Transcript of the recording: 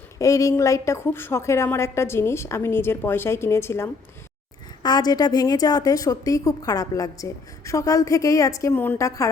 এই রিং লাইটটা খুব শখের আমার একটা জিনিস, আমি নিজের পয়সায় কিনেছিলাম। আজ এটা ভেঙে যাওয়াতে সত্যিই খুব খারাপ লাগছে। সকাল থেকেই আজকে মনটা খারাপ।